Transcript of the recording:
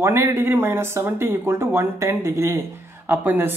180 degree minus 70 equal to 110 degree. அப்போ இந்த